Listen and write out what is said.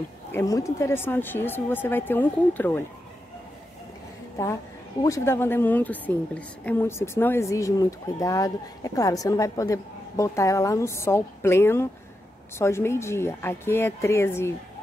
É muito interessante isso, você vai ter um controle, tá? O cultivo da Vanda é muito simples, não exige muito cuidado. É claro, você não vai poder botar ela lá no sol pleno, sol de meio-dia. Aqui é 13.